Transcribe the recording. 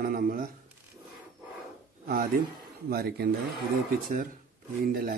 നമ്മൾ ആദ്യം വരയ്ക്കേണ്ടത്. ഇത് പിക്ചർ പ്ലെയിന്റെ.